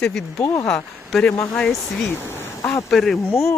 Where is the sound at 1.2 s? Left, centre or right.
Left.